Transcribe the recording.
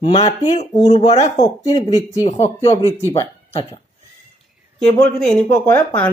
মাটিৰ উৰ্বৰা শক্তিও বৃদ্ধি পায়। আচ্ছা, কেৱল যদি এনেকুৱা কয়।